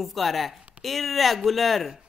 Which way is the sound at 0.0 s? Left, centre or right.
Centre.